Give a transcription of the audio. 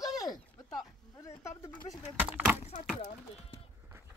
بتا بش.